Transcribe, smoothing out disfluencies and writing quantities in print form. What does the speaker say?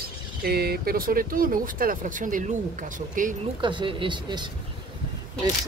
Pero sobre todo me gusta la fracción de Lucas, ¿ok? Lucas es